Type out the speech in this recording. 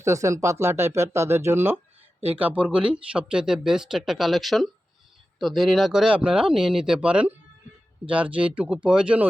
খুঁজতেছেন পাতলা টাইপের, তাদের জন্য এই কাপড়গুলি সবচাইতে বেস্ট একটা কালেকশন। তো দেরি না করে আপনারা নিয়ে নিতে পারেন, যার যেটুকু প্রয়োজন।